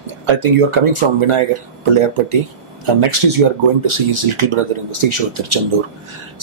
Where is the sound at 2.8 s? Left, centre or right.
Right.